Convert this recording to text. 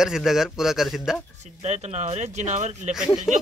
कर सीधा कर, पूरा कर सीधा। सीधा ही तो ना हो रहा, जिनावर लपेट।